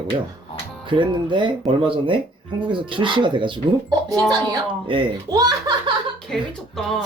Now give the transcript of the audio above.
그랬는데 얼마 전에 한국에서 출시가 돼가지고 어, 신상이에요? 예. 개 미쳤다.